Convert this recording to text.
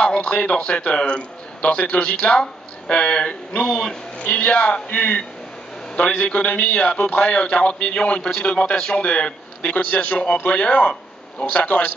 Rentrer dans cette logique-là. Nous, il y a eu dans les économies à peu près 40 millions, une petite augmentation des cotisations employeurs. Donc ça correspond.